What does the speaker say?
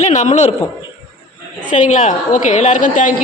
நம்மளும் இருப்போம். சரிங்களா? ஓகே, எல்லாருக்கும் thank you.